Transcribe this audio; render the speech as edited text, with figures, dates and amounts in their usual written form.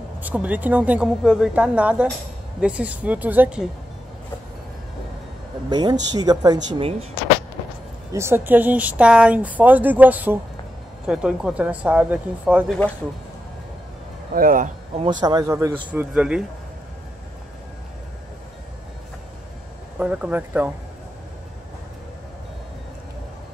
Descobri que não tem como aproveitar nada desses frutos aqui. É bem antiga, aparentemente. Isso aqui a gente está em Foz do Iguaçu. Que eu estou encontrando essa árvore aqui em Foz do Iguaçu. Olha lá. Vou mostrar mais uma vez os frutos ali. Olha como é que estão.